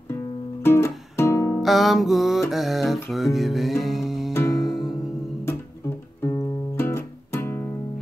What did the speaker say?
I'm good at forgiving.